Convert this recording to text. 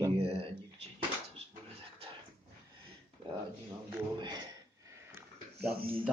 Nie, nigdzie nie jestem współredaktorem. Ja nie mam głowy. Dawniej.